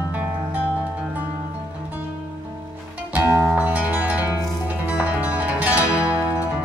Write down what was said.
(no speech)